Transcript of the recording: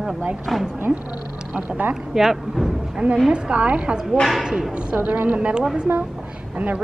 Her leg turns in at the back. Yep. And then this guy has wolf teeth, so they're in the middle of his mouth, and they're